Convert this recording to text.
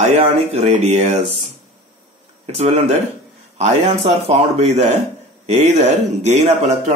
Ionic radius. It's well known that ions are formed by the either gain of electron.